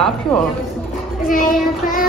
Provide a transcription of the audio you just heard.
Cardápio, ó.